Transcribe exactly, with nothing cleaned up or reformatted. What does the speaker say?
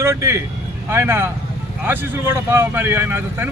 రెడ్డి ఆయన ఆశీస్సులు కూడా మరి ఆయన.